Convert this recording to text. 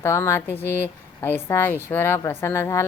तव मातेची. ऐसा ईश्वर प्रसन्न झाला.